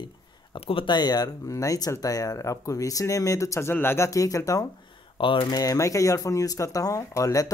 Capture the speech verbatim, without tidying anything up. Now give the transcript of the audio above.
आपको पता है यार नहीं चलता है यार आपको, इसलिए मैं तो चार्जर लगा के ही खेलता हूँ और मैं एम आई का ईयरफोन यूज़ करता हूँ और लैपटॉप।